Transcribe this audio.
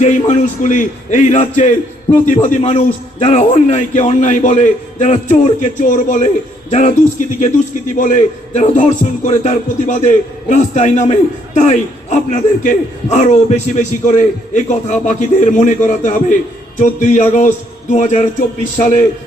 যেই মানুষগুলি এই রাজ্যের প্রতিবাদী মানুষ, যারা অন্যায়কে অন্যায় বলে, যারা চোরকে চোর বলে, যারা দুষ্কৃতীকে দুষ্কৃতী বলে, যারা ধর্ষণ করে তার প্রতিবাদে রাস্তায় নামে, তাই আপনাদেরকে আরো বেশি বেশি করে এই কথা বাকিদের মনে করাতে হবে। 14ই আগস্ট 2024 সালে।